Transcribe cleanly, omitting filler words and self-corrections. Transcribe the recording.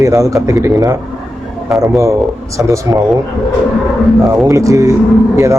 ஏதாவது கற்றுக்கிட்டிங்கன்னா நான் ரொம்ப சந்தோஷமாகவும், உங்களுக்கு ஏதாவது.